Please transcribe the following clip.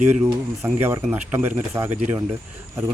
വലിയൊരു സംഖ്യ അവർക്ക് നഷ്ടം വരുന്നൊരു സാഹചര്യമുണ്ട്. അതുകൊണ്ട്.